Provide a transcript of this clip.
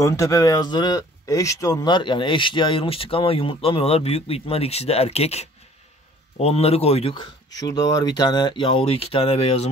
Ön tepe beyazları eşti onlar. Yani eş diye ayırmıştık ama yumurtlamıyorlar. Büyük bir ihtimal ikisi de erkek. Onları koyduk. Şurada var bir tane yavru, iki tane beyazım.